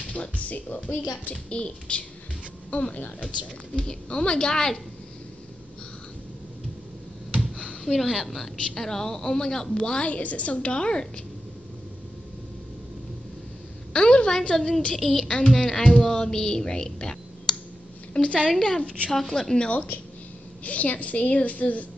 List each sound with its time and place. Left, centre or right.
0.1 s speech: left
0.8 s speech: left
1.3 s a woman's voice: left
3.7 s speech: left
7.3 s a sound: left
7.9 s a woman's voice: centre; by 10.0 s left
10.0 s a woman's voice: left
13.9 s speech: left
15.0 s child singing: centre
15.2 s a woman's voice: left
15.5 s a woman's voice: centre
19.6 s a woman's voice: left